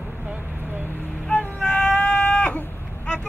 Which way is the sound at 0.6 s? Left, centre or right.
Right.